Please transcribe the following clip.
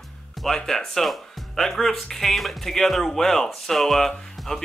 Like that. So that Gruppz came together well. So I hope you